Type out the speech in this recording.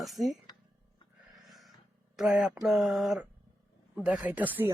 আছি প্রায় আপনার দেখাইতেছি।